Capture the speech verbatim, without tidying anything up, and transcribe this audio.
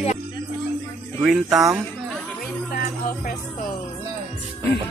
Green Thumb. Green Thumb Al Fresco.